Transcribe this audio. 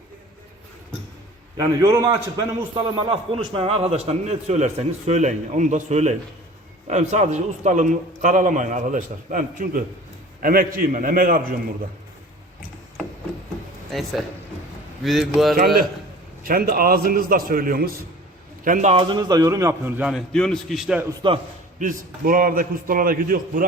Yani yoruma açık, benim ustalığıma laf konuşmayan arkadaşlar, ne söylerseniz söyleyin. Onu da söyleyin. Benim sadece ustalığımı karalamayın arkadaşlar. Ben çünkü emekçiyim ben, emek harcıyorum burada. Neyse. Bir de bu arada Kendi ağzınızla söylüyorsunuz. Kendi ağzınızla yorum yapıyorsunuz. Yani diyorsunuz ki işte usta, biz buralardaki ustalara gidiyoruz.